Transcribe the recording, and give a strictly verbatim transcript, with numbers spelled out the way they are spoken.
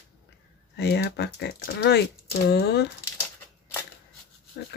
Saya pakai Royco.